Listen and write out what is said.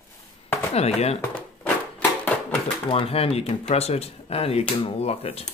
And again, with one hand you can press it and you can lock it.